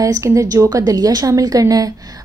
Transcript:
इसके अंदर जौ का दलिया शामिल करना है।